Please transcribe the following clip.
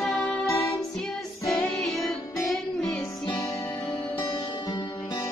Times you say you've been misused.